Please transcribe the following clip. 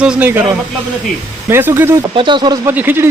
નહીં કરવાનો. મતલબ નથી. મેં શું કીધું? 50 વર્ષ પછી ખીચડી.